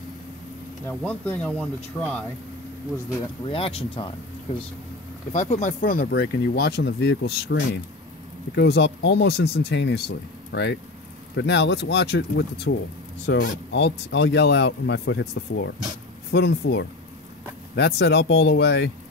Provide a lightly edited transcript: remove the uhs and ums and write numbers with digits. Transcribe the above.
Now, one thing I wanted to try was the reaction time, because if I put my foot on the brake and you watch on the vehicle screen, it goes up almost instantaneously, right? But now let's watch it with the tool. So I'll yell out when my foot hits the floor. Foot on the floor. That's set up all the way.